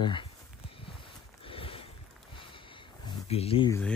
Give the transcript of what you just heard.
I believe they